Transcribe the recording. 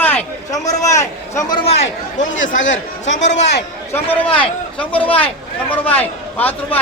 100 रुपये, 100 रुपये. कोण घे सागर? 100 रुपये, 100 रुपये, 100 रुपये, 100 रुपये, 5 रुपये.